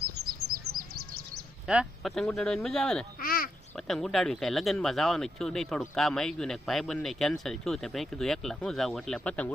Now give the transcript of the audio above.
હા, પતંગ ઉડાડવાની મજા આવે ને? હા. પતંગ ઉડાડવી. કઈ લગ્નમાં જવાનું છું નહીં, થોડુંક કામ આવી ગયું ને ભાઈ બંને કેન્સલ થયું, તે મેં કીધું એકલા હું જાઉં, એટલે પતંગ.